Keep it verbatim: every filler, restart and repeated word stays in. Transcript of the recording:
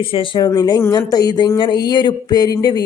വിശേഷമൊന്നുമില്ല. ഇങ്ങനത്തെ ഇതിങ്ങനെ ഈ ഒരു ഉപ്പേരിന്റെ.